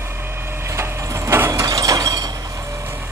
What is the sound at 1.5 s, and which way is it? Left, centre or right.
Mechanisms, right.